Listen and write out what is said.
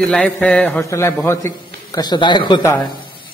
Life है, hostel life बहुत ही कष्टदायक होता है।